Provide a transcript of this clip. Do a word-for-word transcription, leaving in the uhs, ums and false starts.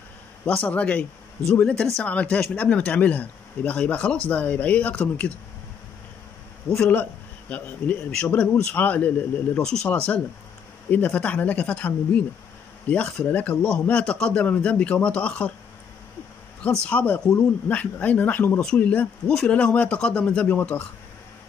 بأثر رجعي، الذنوب اللي انت لسه ما عملتهاش من قبل ما تعملها، يبقى يبقى خلاص، ده يبقى إيه أكتر من كده؟ غفر له. يعني مش ربنا بيقول سبحانه للرسول صلى الله عليه وسلم: إن فتحنا لك فتحا مبينا ليغفر لك الله ما تقدم من ذنبك وما تأخر. فكان الصحابة يقولون: نحن أين نحن من رسول الله؟ غفر له ما تقدم من ذنبه وما تأخر.